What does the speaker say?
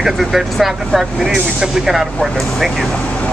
Because they're just not good for our community and we simply cannot afford them. Thank you.